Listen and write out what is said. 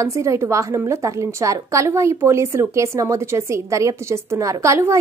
108 వాహనంలో తరలించారు. కలువాయి పోలీసులు కేసు నమోదు చేసి దర్యాప్తు చేస్తున్నారు. కలువాయి.